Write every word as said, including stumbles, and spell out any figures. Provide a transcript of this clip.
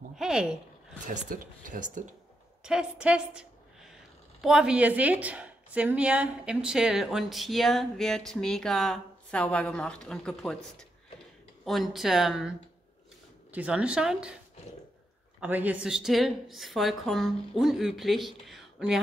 Hey. Testet, testet. Test, Test. Boah, wie ihr seht, sind wir im Chill und hier wird mega sauber gemacht und geputzt. Und ähm, die Sonne scheint, aber hier ist es still, ist vollkommen unüblich. Und wir